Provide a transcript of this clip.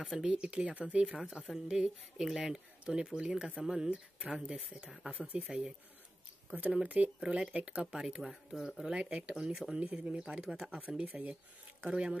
Option B Italy, option C France, option D England. तो Napoleon का संबंध France देश से था। ऑप्शन सी सही है। Question number 3, Rowlatt act कब पारित हुआ? तो रोलैट एक्ट 1919 ईस्वी में पारित हुआ था। ऑप्शन बी सही है। करो या मरो।